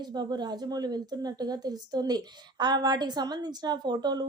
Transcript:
బాబు రాజమౌళి వెళ్తున్నట్టుగా తెలుస్తుంది. వాటికి సంబంధించిన ఫోటోలు.